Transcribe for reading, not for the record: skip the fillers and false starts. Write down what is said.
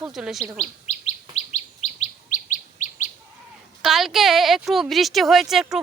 ফুল চলে এসেছে দেখুন। কালকে একটু বৃষ্টি হয়েছে, একটু।